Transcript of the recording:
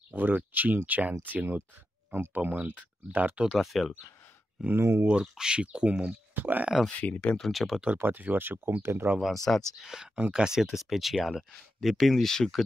Vreo 5 ani ținut în pământ, dar tot la fel, nu ori și cum, în fine, pentru începători poate fi oricum, pentru avansați în casetă specială. Depinde și cât.